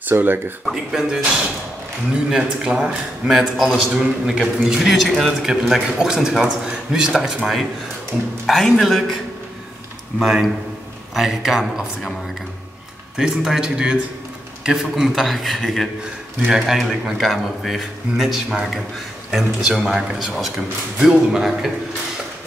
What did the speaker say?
Zo lekker. Ik ben dus nu net klaar met alles doen. En ik heb een nieuw videootje geëdit. Ik heb een lekkere ochtend gehad. Nu is het tijd voor mij om eindelijk mijn eigen kamer af te gaan maken. Het heeft een tijdje geduurd. Ik heb veel commentaar gekregen. Nu ga ik eindelijk mijn kamer weer netjes maken. En zo maken zoals ik hem wilde maken.